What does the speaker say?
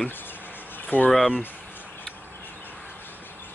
For